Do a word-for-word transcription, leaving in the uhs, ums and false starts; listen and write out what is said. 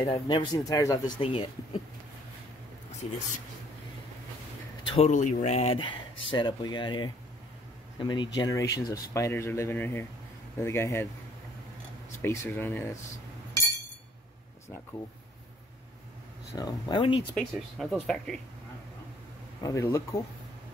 I've never seen the tires off this thing yet. See this totally rad setup we got here. How many generations of spiders are living right here. The other guy had spacers on it. That's that's not cool. So why would we need spacers? Aren't those factory? I don't know. Probably to look cool.